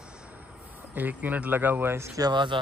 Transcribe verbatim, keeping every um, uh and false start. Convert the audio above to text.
एक यूनिट लगा हुआ है, इसकी आवाज़।